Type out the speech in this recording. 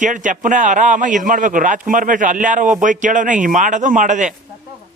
ಕೇಳಿ ತೆಪ್ಪನ ಆರಾಮಾಗಿ ಇದು ಮಾಡ್ಬೇಕು. ರಾಜ್ಕುಮಾರ್ ಮೇಷ್ಟ್ರು ಅಲ್ಲಿ ಯಾರೋ ಒಬ್ಬ ಕೇಳೋನೆ ಹಿಂಗೆ ಮಾಡೋದು ಮಾಡೋದೆ.